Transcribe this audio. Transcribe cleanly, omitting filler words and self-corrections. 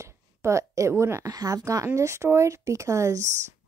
but it wouldn't have gotten destroyed because